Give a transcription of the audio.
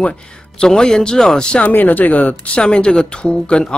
为总而言之哦，下面这个凸跟凹。